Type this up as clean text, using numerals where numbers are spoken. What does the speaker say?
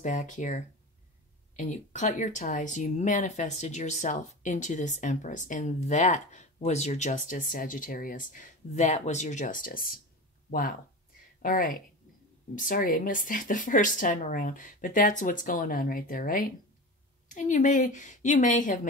Back here, and you cut your ties, you manifested yourself into this Empress, and that was your justice, Sagittarius. That was your justice. Wow. All right. I'm sorry I missed that the first time around, but that's what's going on right there, right? And you may have